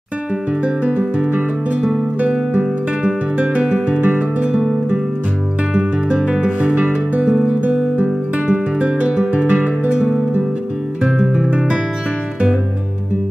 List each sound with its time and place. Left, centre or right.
0.7 s music: right
2.5 s guitar: centre
3.3 s music: right
5.7 s music: right
11.2 s guitar: centre